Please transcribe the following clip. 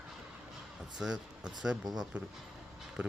А це була.